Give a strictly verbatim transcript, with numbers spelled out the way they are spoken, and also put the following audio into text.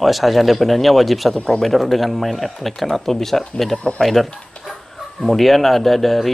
O S H independennya wajib satu provider dengan main applicant atau bisa beda provider. Kemudian ada dari